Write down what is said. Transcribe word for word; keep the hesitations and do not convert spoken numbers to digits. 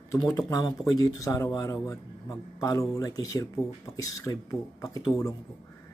Tumutok naman po kayo dito sa araw-araw at mag-follow, like, and share po, paki-subscribe po, pakitulong po.